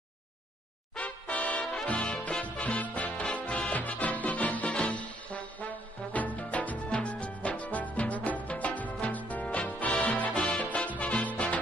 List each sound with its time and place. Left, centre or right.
0.9 s music: left
2.0 s music: centre